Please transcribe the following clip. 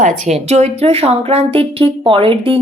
আছেন। চৈত্র সংক্রান্তির ঠিক পরের দিন।